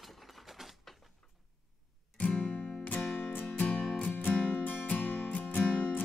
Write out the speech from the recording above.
(no speech)